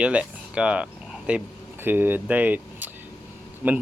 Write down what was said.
แล้วแหละ ก็ได้คือได้ มัน